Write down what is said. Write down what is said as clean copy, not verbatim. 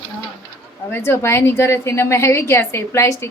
હવે જો ભાઈની ઘરેથી અમે આવી ગયા છે પ્લાસ્ટિક.